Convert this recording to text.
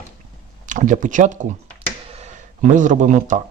Для початку ми зробимо так.